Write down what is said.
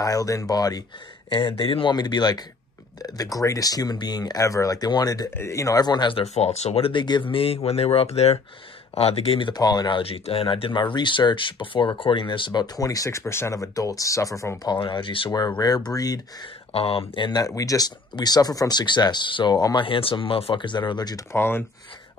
Dialed in body. And they didn't want me to be like the greatest human being ever. Like they wanted, you know, everyone has their faults. So what did they give me when they were up there? They gave me the pollen allergy. And I did my research before recording this. About 26% of adults suffer from a pollen allergy. So we're a rare breed. And that we suffer from success. So all my handsome motherfuckers that are allergic to pollen,